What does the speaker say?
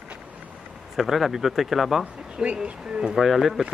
C'est vrai, la bibliothèque est là-bas? Oui. On va y aller peut-être.